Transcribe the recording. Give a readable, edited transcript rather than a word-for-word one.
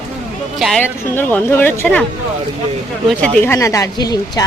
চায়ের এত সুন্দর গন্ধ বেরোচ্ছে না, বলছে দীঘা না দার্জিলিং চা।